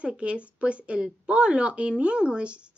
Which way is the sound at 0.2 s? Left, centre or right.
Right.